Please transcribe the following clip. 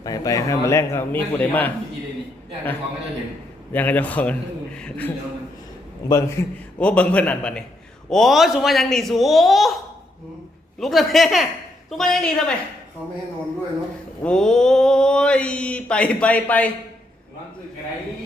ไปไปให้มาแรงครับมีผู้ใดมา ดีเลยนี่อยากจะของก็จะเห็น ยังกับเจ้าของ เบิ่งโอ้เบิ่งเพิ่นนั่นบัดนี้โอ้ยสุมายังนี่สู ลุกทำไมสุมายังนี่ทำไม เขาไม่ให้นอนด้วยเนาะ โอ้ยไปไปไป ร้อนสึกอะไร